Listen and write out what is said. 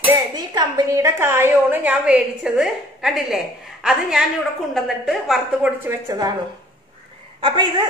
ഈ കമ്പനിയുടെ കായമാണ് ഞാൻ മേടിച്ചത്, കണ്ടില്ലേ? അത് ഞാൻ ഇവിടെ കൊണ്ടുവന്നിട്ട് വറുത്ത് പൊടിച്ച് വെച്ചതാണ്. അപ്പൊ ഇത്